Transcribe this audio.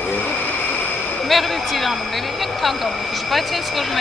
Մեղրի ծիրանը բերել ենք, թանկ ա մի քիչ, բայց հենց որ։